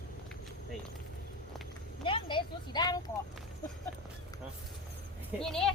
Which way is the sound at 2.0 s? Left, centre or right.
Centre.